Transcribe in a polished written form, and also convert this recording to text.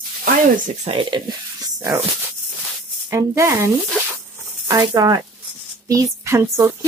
I was excited. So, and then I got these pencil